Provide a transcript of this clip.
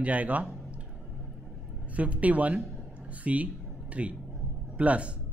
जाएगा 51C3 plus.